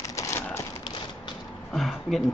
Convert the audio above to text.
I'm getting